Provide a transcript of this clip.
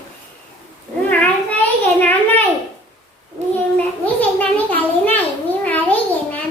मी मारही घेणार नाही. मी शेंगदाणे खाले नाही, मी मारे घेणार.